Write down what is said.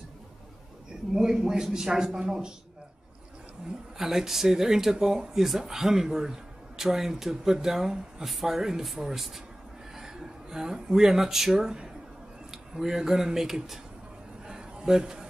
Muy, muy especiais para nós. I like to say that Interpol is a hummingbird trying to put down a fire in the forest. We are not sure we are gonna make it, but